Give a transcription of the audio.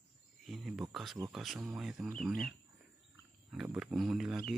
Ini bekas-bekas semua ya teman-teman ya, nggak berpenghuni lagi.